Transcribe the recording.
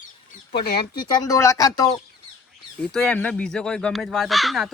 પણ એમ કી ચમ ડોળા કાતો? એ તો એમને બીજો કોઈ ગમે તે વાત હતી ને આ.